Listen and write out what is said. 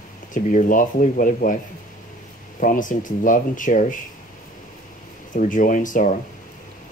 To be your lawfully wedded wife, promising to love and cherish through joy and sorrow.